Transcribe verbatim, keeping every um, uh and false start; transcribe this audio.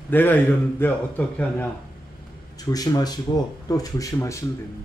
내가 이러는데 어떻게 하냐. 조심하시고 또 조심하시면 됩니다.